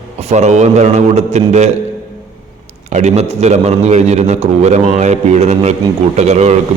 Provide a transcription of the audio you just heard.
ഫറവോൻ ഭരണകൂടത്തിന്റെ അടിമത്തത്തിൽ അമർന്നു കഴിഞ്ഞിരുന്ന ക്രൂരമായ പീഡനങ്ങൾക്കും കൂട്ടക്കൊലകൾക്കും.